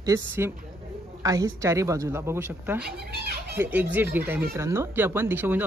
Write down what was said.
ते सेम आहेच चारी बाजूला बघू शकता. हे एक्झिट गेट आहे मित्रांनो, जे आपण दीक्षाभूमी.